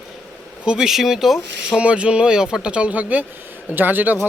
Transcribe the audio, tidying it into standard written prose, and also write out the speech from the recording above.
খুবই সীমিত সময়ের জন্য এই অফারটা চালু থাকবে। যার যেটা ভালো।